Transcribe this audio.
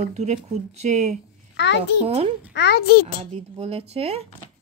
দূরে খুঁজছে। তখন আদিত বলেছে।